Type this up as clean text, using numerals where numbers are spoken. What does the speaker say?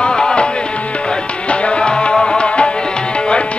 मेरी पटिया, मेरी।